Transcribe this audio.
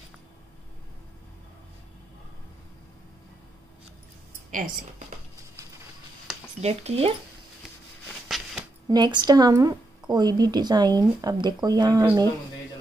ऐसे। Is that clear? Next हम कोई भी डिज़ाइन, अब देखो यहाँ हमें।